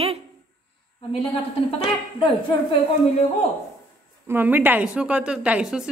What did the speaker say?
अब मिलेगा तो तुम्हें पता है 250 रुपये को मिलेगा। मम्मी 250 का तो 250 से।